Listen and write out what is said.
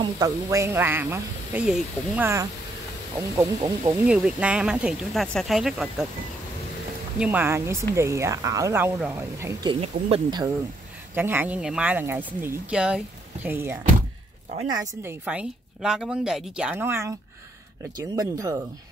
Không tự quen làm á, cái gì cũng như Việt Nam á, thì chúng ta sẽ thấy rất là cực. Nhưng mà như Cindy á, ở lâu rồi thấy chuyện nó cũng bình thường. Chẳng hạn như ngày mai là ngày Cindy đi chơi thì tối nay Cindy phải lo cái vấn đề đi chợ nấu ăn là chuyện bình thường.